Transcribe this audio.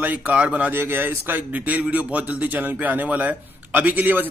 एक कार्ड बना दिया गया है। इसका एक डिटेल वीडियो बहुत जल्दी चैनल पे आने वाला है। अभी के लिए बस।